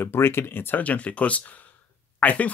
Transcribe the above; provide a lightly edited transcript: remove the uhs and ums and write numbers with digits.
Break it intelligently, because I think